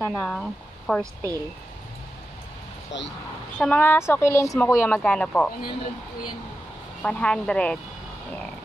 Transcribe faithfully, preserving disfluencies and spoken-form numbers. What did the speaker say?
Ng horsetail. Sa mga succulents mo, kuya, magkano po? one hundred po yan. one hundred. Ayan.